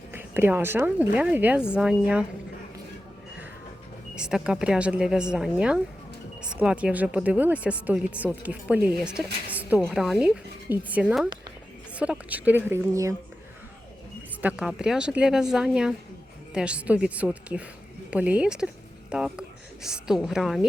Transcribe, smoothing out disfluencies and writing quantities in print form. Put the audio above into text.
Пряжа для в'язання. Ось така пряжа для в'язання. Склад я вже подивилася, 100% поліестер, 100 грамів і ціна 44 гривні. Ось така пряжа для в'язання, теж 100% поліестер, так, 100 грамів.